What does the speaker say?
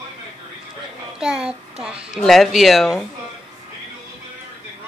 Love you.